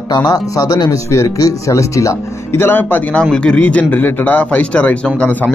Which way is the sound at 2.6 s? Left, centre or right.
Left.